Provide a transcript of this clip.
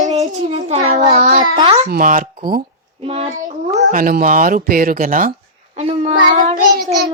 వేచిన తర్వాత mark mark అను మారు పేరుగల అను మారు.